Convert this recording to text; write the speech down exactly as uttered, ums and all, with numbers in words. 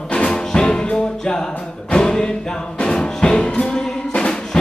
Shake your jive and put it down. Shake your tooties.